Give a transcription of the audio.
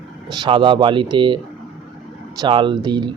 সাদা বালিতে চাল।